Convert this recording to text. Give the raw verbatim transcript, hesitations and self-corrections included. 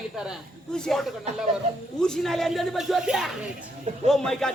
தரேன். ஊசி. போட்டுக்கோ, நல்லா வரும். ஊசினால எந்த பஸ்? O my God.